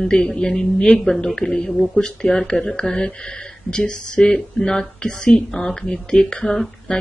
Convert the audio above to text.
यानी नेक बंदों के लिए वो कुछ तैयार कर रखा है जिससे ना किसी आंख ने देखा, ना।